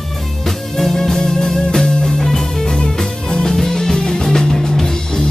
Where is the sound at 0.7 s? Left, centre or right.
Centre.